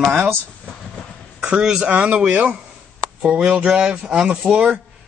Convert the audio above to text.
Miles. Cruise on the wheel, four-wheel drive on the floor.